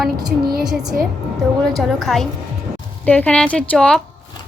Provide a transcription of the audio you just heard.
অনেক কিছু নিয়ে এসেছে, তো ওগুলো চলো খাই। তো এখানে আছে চপ।